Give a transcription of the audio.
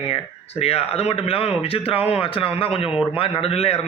சரியா? அது மட்டும் இல்லாமல் விசித்ராவும் அர்ச்சனாவும் தான் கொஞ்சம் ஒரு மாதிரி நடுநிலையாக.